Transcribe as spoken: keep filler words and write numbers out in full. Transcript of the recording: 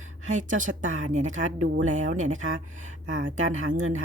ให้เจ้าชะตาเนี่ยนะคะดูแล้วเนี่ยนะคะ การหาเงินหา